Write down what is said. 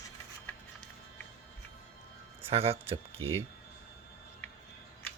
사각접기.